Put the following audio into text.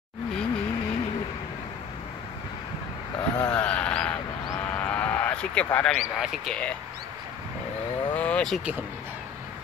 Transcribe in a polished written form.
아, 멋있게 바람이 멋있게 멋있게 붑니다.